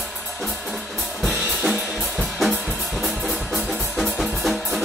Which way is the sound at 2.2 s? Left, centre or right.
Centre.